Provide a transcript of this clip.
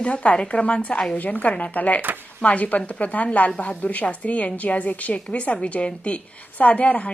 कार्यक्रमांचं आयोजन करण्यात आलंय. माजी पंतप्रधान लाल बहादूर शास्त्री यांची आज 121वी जयंती. साध्या राहणी.